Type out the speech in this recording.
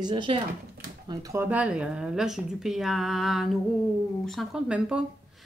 Exagère. Dans les 3 balles, et là j'ai dû payer 1,50 €, même pas.